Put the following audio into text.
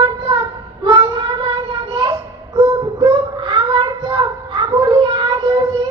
आवडतो. मला माझा देश खूप खूप आवडतो. आपण या दिवशी.